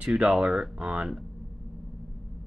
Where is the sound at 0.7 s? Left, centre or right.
Right.